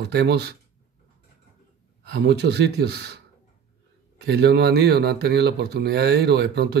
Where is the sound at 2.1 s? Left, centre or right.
Right.